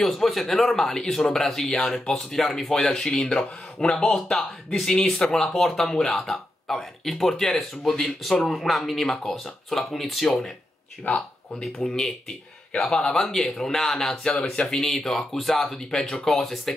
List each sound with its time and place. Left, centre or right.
0.0 s speech: centre
4.3 s speech: centre
11.1 s speech: left
11.6 s speech: centre